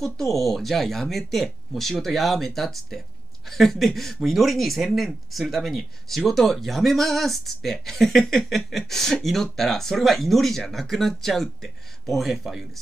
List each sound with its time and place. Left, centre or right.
0.0 s speech: centre